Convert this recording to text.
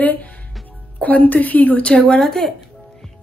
Quanto è figo, cioè guardate.